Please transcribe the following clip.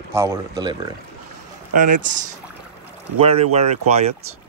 Power delivery. And it's very, very quiet.